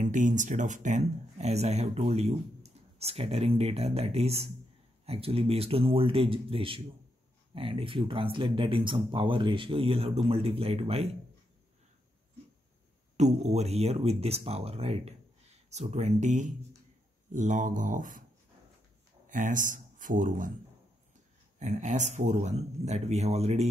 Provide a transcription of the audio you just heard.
20 instead of 10, as I have told you, scattering data that is actually based on voltage ratio, and if you translate that in some power ratio, you'll have to multiply it by 2 over here with this power, right? So 20 log of S41, and S41 that we have already